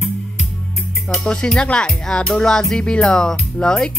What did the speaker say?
Tôi xin nhắc lại, đôi loa JBL LX.